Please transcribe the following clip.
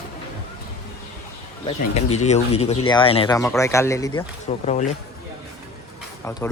બસ અહીં બીજું એવું બીજું કશું લેવાય નહીં. રમકડો કાલ લઈ લીધો છોકરો લે. હવે થોડું.